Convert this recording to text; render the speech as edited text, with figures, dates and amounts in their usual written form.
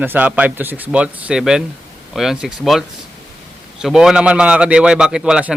Nasa 5 to 6 volts, 7. O yun, 6 volts. So buo naman mga ka-DIY, bakit wala siyang